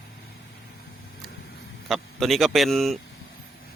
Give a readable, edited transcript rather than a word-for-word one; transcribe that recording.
ครับตัวนี้ก็เป็น